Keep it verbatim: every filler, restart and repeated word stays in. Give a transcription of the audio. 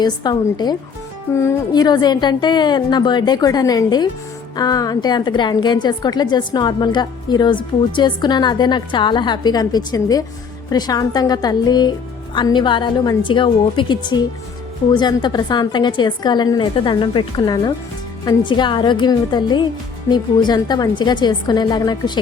చేస్తూ ఉంటే. ఈరోజు ఏంటంటే నా బర్త్డే కూడానండి. అంటే అంత గ్రాండ్గా ఏం చేసుకోవట్లేదు, జస్ట్ నార్మల్గా ఈరోజు పూజ చేసుకున్నాను. అదే నాకు చాలా హ్యాపీగా అనిపించింది. ప్రశాంతంగా తల్లి అన్ని వారాలు మంచిగా ఓపికిచ్చి పూజ అంతా ప్రశాంతంగా చేసుకోవాలని నేనైతే దండం పెట్టుకున్నాను. మంచిగా ఆరోగ్యం ఇవ్వు తల్లి, నీ పూజ అంతా మంచిగా చేసుకునేలాగా నాకు.